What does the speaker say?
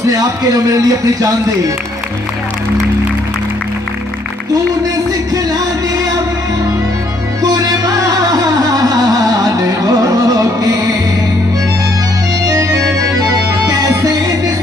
उसने आपके लिए मेरे लिए अपनी जान दी। तूने सिखला दिया कुर्बान होके कैसे।